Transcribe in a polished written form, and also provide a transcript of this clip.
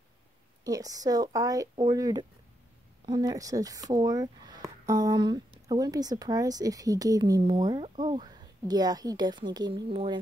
Yes, so I ordered, on there it says 4. I wouldn't be surprised if he gave me more. Oh, yeah, he definitely gave me more than